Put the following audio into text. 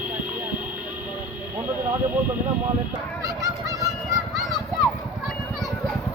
15 দিন আগে বলতো না মাল।